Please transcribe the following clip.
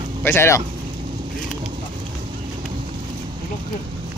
ไปใส่แล้ว